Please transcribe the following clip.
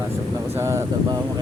Pasok na ako sa trabaho, mga.